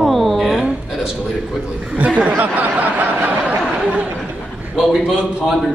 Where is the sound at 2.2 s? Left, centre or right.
Right.